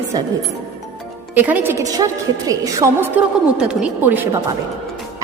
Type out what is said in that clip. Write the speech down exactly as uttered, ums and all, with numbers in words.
Service. এখানে চিকিৎসার ক্ষেত্রে সমস্ত রকম অত্যাধুনিক পরিষেবা পাবেন।